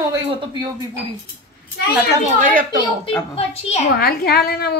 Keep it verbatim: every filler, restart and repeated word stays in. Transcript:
हो गई वो तो पीओपी पूरी खत्म हो गई अब तो वो। अब बची है। वो हाल क्या हाल है ना वो।